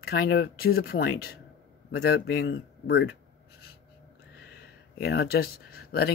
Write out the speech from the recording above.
Kind of to the point without being rude. You know, just letting